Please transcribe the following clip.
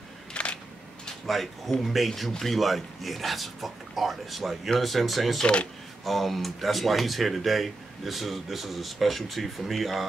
Like, who made you be like, yeah, that's a fucking artist. Like, you understand what I'm saying? So, that's why he's here today. This is a specialty for me.